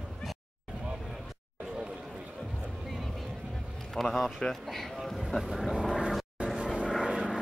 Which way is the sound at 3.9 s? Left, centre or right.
Centre.